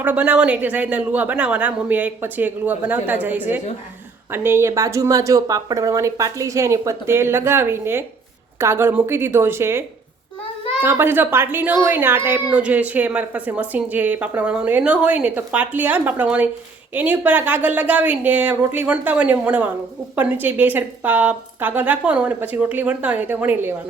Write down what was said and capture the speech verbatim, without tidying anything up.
પાપડ બનાવવાના એટલે સાઈડના લુવા બનાવવાના. મમ્મી એક પછી એક લુવા બનાવતા જાય છે. અને અહીંયા બાજુમાં જો પાપડ વણવાની પાટલી છે, એની ઉપર તેલ લગાવીને કાગળ મૂકી દીધો છે. તો પછી જો પાટલી ન હોય ને, આ ટાઈપનો જે છે મારી પાસે મશીન છે પાપડ વણવાનું, એ ન હોય ને તો પાટલી આવે ને પાપડ વણવાની, એની ઉપર આ કાગળ લગાવીને રોટલી વણતા હોય ને એમ વણવાનું. ઉપર નીચે બે સાઈડ કાગળ રાખવાનું અને પછી રોટલી વણતા હોય તો વણી લેવાનું.